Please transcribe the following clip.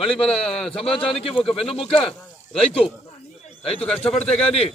మళ్ళీ మన సమాజానికి ఒక వెన్నుముక రైతు. రైతు కష్టపడితే గాని.